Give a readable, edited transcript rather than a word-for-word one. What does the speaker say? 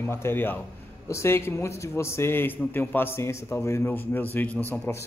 Material. Eu sei que muitos de vocês não tenham paciência, talvez meus vídeos não são profissionais.